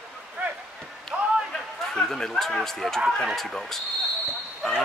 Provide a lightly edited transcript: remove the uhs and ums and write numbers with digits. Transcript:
Through the middle towards the edge of the penalty box.